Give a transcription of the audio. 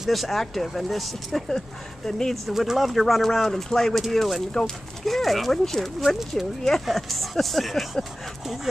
This active and this that needs would love to run around and play with you and go, yeah, wouldn't you? Wouldn't you? Yes. Yeah.